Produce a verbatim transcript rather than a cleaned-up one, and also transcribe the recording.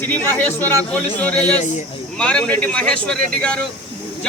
Shri Maheshwara cold storages Maramreddy Maheshwar Reddy గారు.